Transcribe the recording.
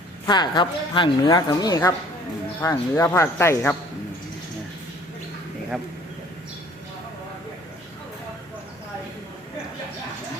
ภาคครับภาคเหนือก็มีครับภาคเหนือภาคใต้ครับ นี่ครับ